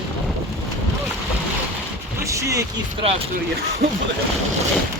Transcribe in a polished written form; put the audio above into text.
Тут ще якийсь трактор є.